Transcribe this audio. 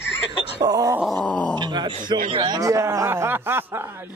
Oh, that's so yes.